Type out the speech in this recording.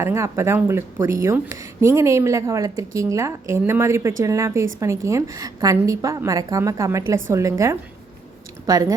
பாருங்கள், அப்போ தான் உங்களுக்கு புரியும். நீங்கள் நெய் மிளகாய் வளர்த்துருக்கீங்களா? எந்த மாதிரி பிரச்சனைலாம் ஃபேஸ் பண்ணிக்கிங்கன்னு கண்டிப்பாக மறக்காமல் கமெண்ட்டில் சொல்லுங்கள். பாருங்கள்.